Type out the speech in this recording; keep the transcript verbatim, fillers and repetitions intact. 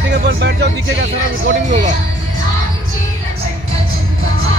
ठीक है, बस बैठ जाओ, दिखेगा सारा, रिकॉर्डिंग होगा।